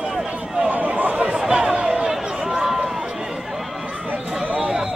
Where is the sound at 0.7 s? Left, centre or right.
Right.